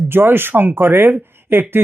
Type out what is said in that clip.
জয়শঙ্করের একটি